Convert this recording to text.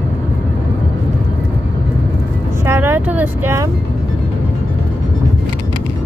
Shout out to this guy.